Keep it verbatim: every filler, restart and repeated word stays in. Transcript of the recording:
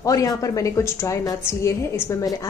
और यहाँ पर मैंने कुछ ड्राई नट्स लिए हैं। इसमें मैंने।